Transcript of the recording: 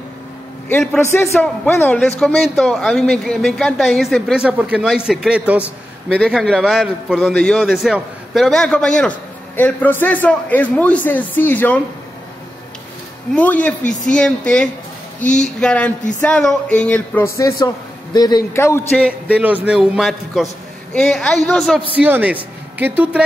El proceso, bueno, les comento, a mí me encanta en esta empresa porque no hay secretos, me dejan grabar por donde yo deseo. Pero vean, compañeros, el proceso es muy sencillo, muy eficiente y garantizado en el proceso de reencauche de los neumáticos. Hay dos opciones, que tú traes.